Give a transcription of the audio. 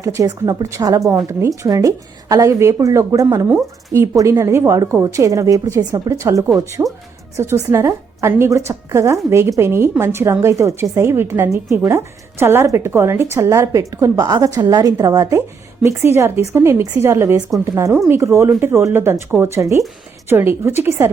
అట్లా చేసుకున్నప్పుడు చాలా బాగుంటుంది. చూడండి, అలాగే వేపుడులో కూడా మనము ఈ పొడిని అనేది వాడుకోవచ్చు. ఏదైనా వేపుడు చేసినప్పుడు చల్లుకోవచ్చు. సో చూస్తున్నారా, అన్నీ కూడా చక్కగా వేగిపోయినాయి, మంచి రంగు అయితే వచ్చేసాయి. వీటిని అన్నింటినీ కూడా చల్లార పెట్టుకోవాలండి. చల్లార పెట్టుకొని బాగా చల్లారిన తర్వాతే మిక్సీ జార్ తీసుకొని నేను మిక్సీ జార్లో వేసుకుంటున్నాను. మీకు రోల్ ఉంటే రోల్లో దంచుకోవచ్చండి. చూడండి, రుచికి